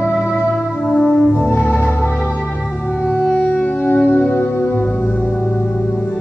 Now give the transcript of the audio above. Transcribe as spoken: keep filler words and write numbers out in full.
(no speech)